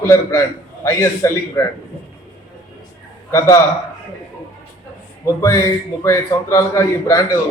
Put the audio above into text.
Popular brand, highest selling brand. గత 30-35 సంవత్సరాలుగా ఈ బ్రాండ్.